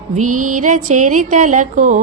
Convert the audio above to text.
వీర చరితలకు.